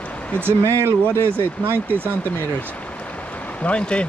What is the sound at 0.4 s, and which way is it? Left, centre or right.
Speech, right.